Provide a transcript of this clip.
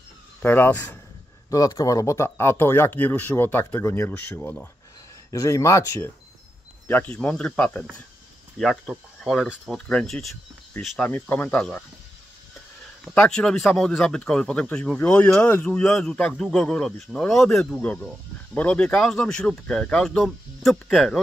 Teraz dodatkowa robota, a to jak nie ruszyło, tak tego nie ruszyło. No. Jeżeli macie jakiś mądry patent, jak to cholerstwo odkręcić, pisz tam mi w komentarzach. No tak się robi samochody zabytkowe. Potem ktoś mówi, o Jezu, Jezu, tak długo go robisz. No robię długo go, bo robię każdą śrubkę, każdą dupkę.